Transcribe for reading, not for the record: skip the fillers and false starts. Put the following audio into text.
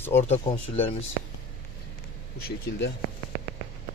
Orta konsüllerimiz bu şekilde.